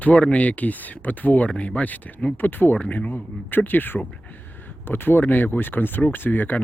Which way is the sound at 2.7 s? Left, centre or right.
Left.